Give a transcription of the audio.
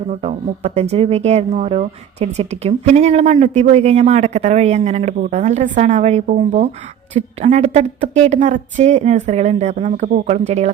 കേട്ടോ. 35 രൂപയ്ക്കായിരുന്നു ഓരോ ചെടിച്ചട്ടിക്കും. പിന്നെ ഞങ്ങൾ മണ്ണുത്തി പോയി കഴിഞ്ഞാൽ മാടക്കത്തറ വഴി അങ്ങനെ അങ്ങോട്ട് പോകും. നല്ല രസമാണ് ആ വഴി പോകുമ്പോൾ. അങ്ങനെ അടുത്തടുത്തൊക്കെ ആയിട്ട് നിറച്ച് നഴ്സറികളുണ്ട്. അപ്പോൾ നമുക്ക് പൂക്കളും ചെടികളൊക്കെ